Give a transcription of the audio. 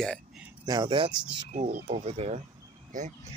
Now that's the school over there, okay?